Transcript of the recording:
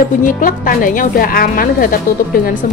Bunyi klek tandanya udah aman, udah tertutup dengan sempurna.